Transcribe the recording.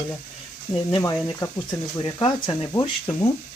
Немає ні капусти, ні буряка, це не борщ, тому.